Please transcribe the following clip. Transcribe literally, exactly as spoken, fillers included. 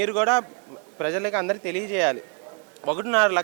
మీరు కూడా ప్రజలకి అందరికీ తెలియజేయాలి. ఒకటిన్నర లక్ష.